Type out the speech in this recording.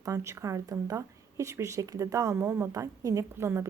Çıkardığımda hiçbir şekilde dağılma olmadan yine kullanabilirim.